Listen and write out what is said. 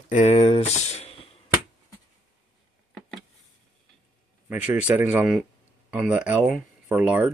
Is make sure your settings on the L for large.